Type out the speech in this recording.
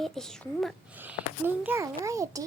အရူးမနင်ကငါရဲ့ဒီ